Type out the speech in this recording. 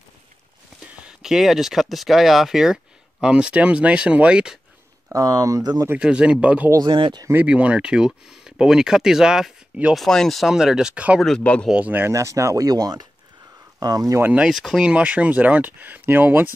Okay, I just cut this guy off here. The stem's nice and white. Doesn't look like there's any bug holes in it. Maybe one or two. But when you cut these off, you'll find some that are just covered with bug holes in there, and that's not what you want. You want nice, clean mushrooms that aren't, you know, once